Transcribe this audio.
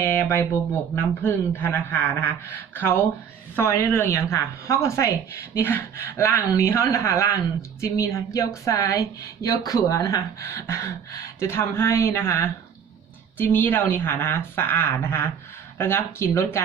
ใบบัวบกน้ำผึ้งธนาคารนะคะ เขาซอยในเรื่องอย่างค่ะเขาก็ใส่นี่ค่ะล่างนี้เขานะคะล่างจิมมี่นะคะยกซ้ายยกขวานะคะ จะทำให้นะคะ จิมมี่เรานี่ค่ะนะคะสะอาดนะคะ ระงับกลิ่นลดการ